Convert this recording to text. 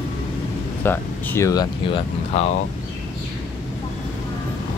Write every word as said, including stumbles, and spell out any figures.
在汽油站停油站停靠。